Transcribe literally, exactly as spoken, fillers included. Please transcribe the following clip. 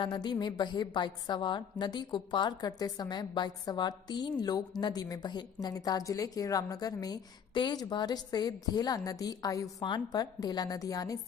नदी में बहे बाइक सवार, नदी को पार करते समय बाइक सवार तीन लोग नदी में बहे। नैनीताल जिले के रामनगर में तेज बारिश से ढेला नदी आई उफान पर। ढेला नदी आने।